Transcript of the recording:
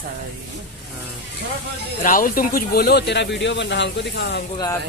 राहुल तुम कुछ बोलो, तेरा वीडियो बन रहा, हमको दिखा, हमको।